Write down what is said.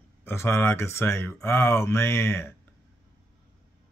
That's all I can say. Oh, man.